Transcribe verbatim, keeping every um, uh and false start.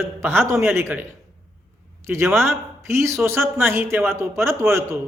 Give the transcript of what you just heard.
पाहतो मी अलीकडे की जेव्हा फी सोसत नाही तेव्हा तो परत वळतो.